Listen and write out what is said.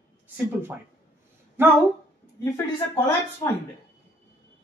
Simple find. Now, if it is a collapse find,